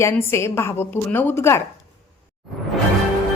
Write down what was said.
यांचे भावपूर्ण उद्गार.